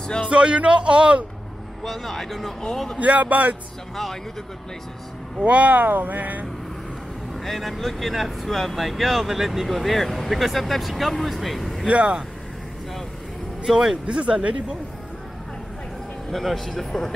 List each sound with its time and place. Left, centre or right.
0.3 s a man's voice: right
1.9 s speech: centre
3.0 s speech: right
3.9 s speech: centre
5.4 s speech: right
7.4 s speech: centre
11.9 s a man's voice: right
13.7 s speech: centre
14.0 s a man's voice: right
16.3 s speech: centre